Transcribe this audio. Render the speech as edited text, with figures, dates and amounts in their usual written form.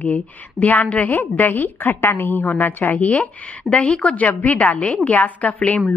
ध्यान रहे, दही खट्टा नहीं होना चाहिए। दही को जब भी डालें गैस का फ्लेम।